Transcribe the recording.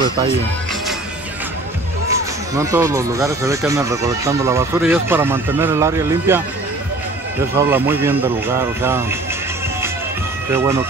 Detalle. No en todos los lugares se ve que andan recolectando la basura y es para mantener el área limpia. Eso habla muy bien del lugar, o sea, qué bueno.